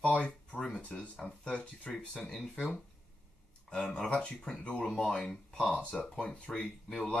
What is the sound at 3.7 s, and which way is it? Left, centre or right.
Speech, centre.